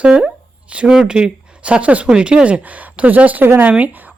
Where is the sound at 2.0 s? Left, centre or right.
Centre.